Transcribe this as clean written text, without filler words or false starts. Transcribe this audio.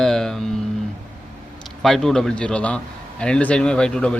5200 தான். ரெண்டு சைடுமே 5200.